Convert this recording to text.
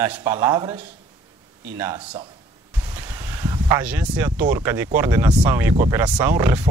Nas palavras e na ação. A Agência Turca de Coordenação e Cooperação reforçou.